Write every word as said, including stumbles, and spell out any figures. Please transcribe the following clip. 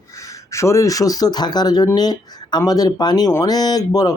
শরীর সুস্থ থাকার জন্যে আমাদের পানি অনেক বড়।